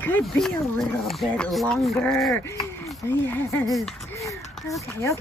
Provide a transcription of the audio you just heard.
Could be a little bit longer. Yes. Okay.